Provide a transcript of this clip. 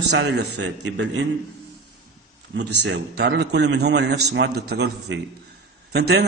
نفس عدد اللفات، يبقى ال N متساوي. تعرض كل منهما لنفس معدل التغير في. فانت هنا.